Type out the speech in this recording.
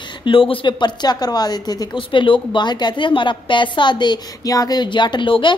लोग उस पर पर्चा करवा देते थे, उस पर लोग बाहर कहते थे हमारा पैसा दे, यहाँ के जो जट लोग हैं।